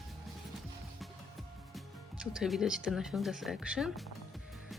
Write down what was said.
Tutaj widać te nasionka z Action.